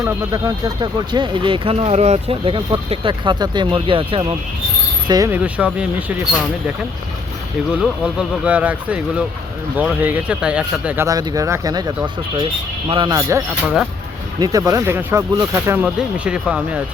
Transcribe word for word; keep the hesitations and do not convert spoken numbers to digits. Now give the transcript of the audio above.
আপনার দেখানোর চেষ্টা করছি, এই যে এখানেও আরও আছে। দেখেন প্রত্যেকটা খাঁচাতে মুরগি আছে এবং সেম এগুলো সবই মিশরি ফার্মে। দেখেন এগুলো অল্প অল্প করে রাখছে, এগুলো বড় হয়ে গেছে, তাই একসাথে গাদাগাদি করে রাখে না যাতে অসুস্থ হয়ে মারা না যায়। আপনারা নিতে পারেন। দেখেন সবগুলো খাঁচার মধ্যে মিশরি ফার্মে আছে।